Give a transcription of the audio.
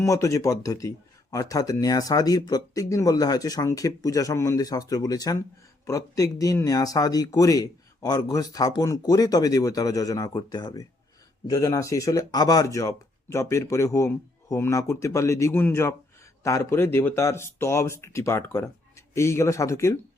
সম্মত যে পদ্ধতি, অর্থাৎ ন্যাসাদির প্রত্যেক দিন বলা হয়েছে, সংক্ষেপ পূজা সম্বন্ধে শাস্ত্র বলেছেন, প্রত্যেক দিন ন্যাসাদি করে অর্ঘ্য স্থাপন করে তবে দেবতারা যোজনা করতে হবে। যোজনা শেষ হলে আবার জপ, জপের পরে হোম, হোম না করতে পারলে দ্বিগুণ জপ, তারপরে দেবতার স্তব স্তুতি পাঠ করা। এই গেল সাধকের।